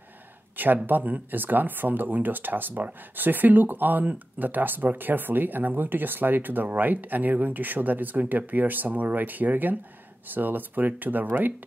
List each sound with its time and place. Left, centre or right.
0.8 s speech: right